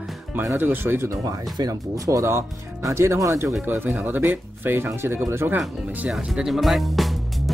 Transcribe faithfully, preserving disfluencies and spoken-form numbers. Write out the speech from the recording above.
买到这个水准的话，还是非常不错的哦。那今天的话呢，就给各位分享到这边，非常谢谢各位的收看，我们下期再见，拜拜。